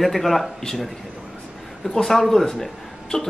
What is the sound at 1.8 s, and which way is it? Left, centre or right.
Speech, centre.